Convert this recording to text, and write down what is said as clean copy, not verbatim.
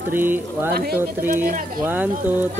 3, 1, 2, 3, 1, 2,